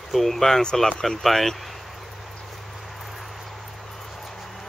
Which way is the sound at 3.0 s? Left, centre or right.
Centre.